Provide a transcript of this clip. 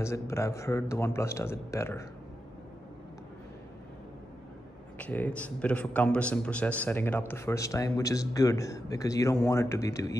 Does it, but I've heard the OnePlus does it better. Okay, it's a bit of a cumbersome process setting it up the first time, which is good because you don't want it to be too